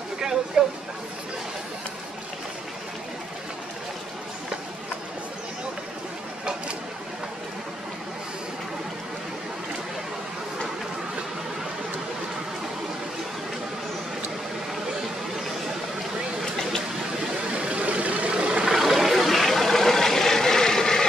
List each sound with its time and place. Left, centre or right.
0.2 s a sound: centre
17.6 s vehicle: right
18.7 s vehicle: centre